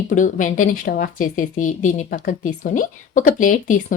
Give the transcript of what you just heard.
ఇప్పుడు వెంటనే stove off చేసేసి దీన్ని పక్కకు తీసుకొని ఒక ప్లేట్ తీసుకొని.